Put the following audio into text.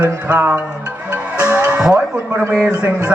ดินทาง ขอให้บุญบารมีสิ่ง